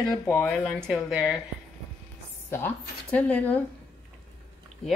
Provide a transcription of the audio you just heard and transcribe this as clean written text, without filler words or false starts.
Little boil until they're soft a little.